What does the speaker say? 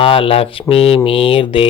లక్ష్మీర్దే.